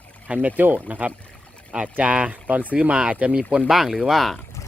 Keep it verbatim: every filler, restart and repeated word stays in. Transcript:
พันธุ์แม่โจ้นะครับ อาจจะตอนซื้อมาอาจจะมีปนบ้างหรือว่า